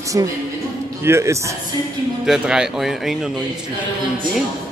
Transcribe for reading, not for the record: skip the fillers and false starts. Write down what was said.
Hier ist der 391 PD.